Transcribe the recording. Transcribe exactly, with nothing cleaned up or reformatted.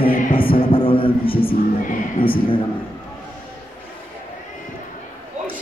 Passo la parola al vice sindaco, consigliere Ramè.